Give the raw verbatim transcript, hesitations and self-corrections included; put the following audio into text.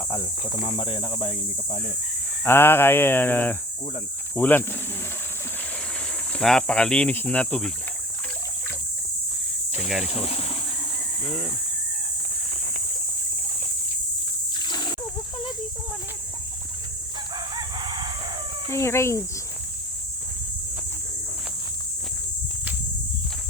Bakal. Kota mamarena kabayang ini kapale. Ah, kaya uh, Kulan. Coolant. Napakalinis na tubig. Diyan galing sa hose. Good. Kubo pala dito maliit. May range.